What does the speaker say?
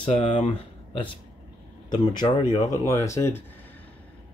That's the majority of it. Like I said,